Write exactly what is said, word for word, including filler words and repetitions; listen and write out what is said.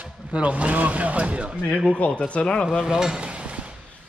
Peroni og ja, ja. Mye god kvalitetsøl her, da. Det er bra, det.